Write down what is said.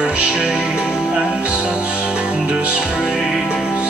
Shame and such disgrace.